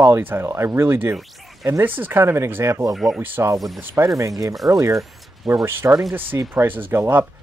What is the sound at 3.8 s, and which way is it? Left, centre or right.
Speech, right.